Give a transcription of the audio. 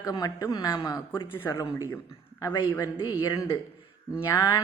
மட்டும் நாம் குறித்து சொல்ல முடியும். அவை இரண்டு. ஞான.